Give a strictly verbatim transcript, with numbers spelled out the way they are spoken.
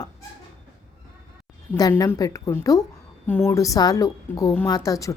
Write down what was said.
దండం పెట్టుకుంటూ మూడుసార్లు గోమాత చుట్టూ.